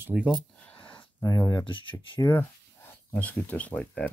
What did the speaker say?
Legal. Now you have this chick here. Let's get this light back.